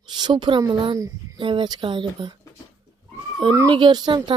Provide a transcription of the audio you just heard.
Supra mı lan? Evet galiba. Önünü görsem.